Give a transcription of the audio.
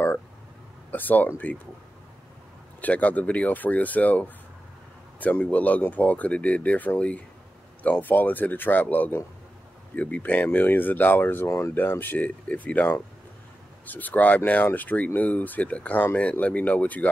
Assaulting people. Check out the video for yourself. Tell me what Logan Paul could have did differently. Don't fall into the trap, Logan. You'll be paying millions of dollars on dumb shit if you don't. Subscribe now to Street News. Hit the comment. Let me know what you got.